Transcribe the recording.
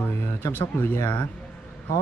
Chăm sóc người già.